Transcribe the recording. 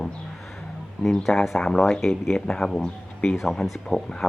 Ninja 300 ABS นะครับผมปี 2016 นะครับ